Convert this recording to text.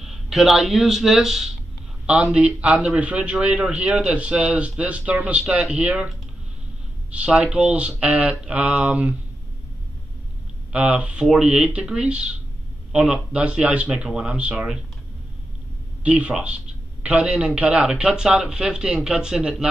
Could I use this on the refrigerator here that says this thermostat here cycles at 48 degrees? Oh no, that's the Icemaker one, I'm sorry. Defrost. Cut in and cut out. It cuts out at 50 and cuts in at